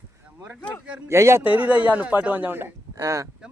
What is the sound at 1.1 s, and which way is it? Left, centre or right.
Speech, right.